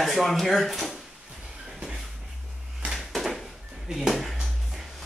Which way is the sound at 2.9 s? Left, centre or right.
Centre.